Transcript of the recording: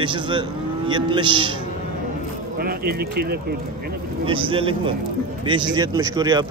570. Mana 50 kilo ko'rdim. Yana 550 mi? 570 ko'ryapmiz.